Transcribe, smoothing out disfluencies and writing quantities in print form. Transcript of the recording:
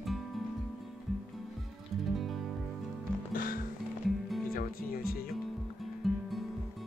ピザおちんおいしいよ。